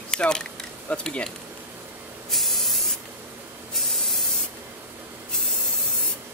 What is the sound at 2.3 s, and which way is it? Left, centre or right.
Spray, centre.